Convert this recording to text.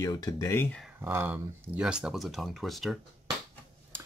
Today. Yes, that was a tongue twister.